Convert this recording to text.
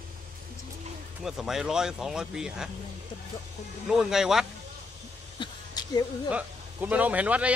เมื่อสมัย100-200 ปีฮะ นู่นไงวัด คุณพนมเห็นวัดได้